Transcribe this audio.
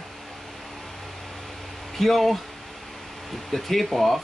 Peel the tape off.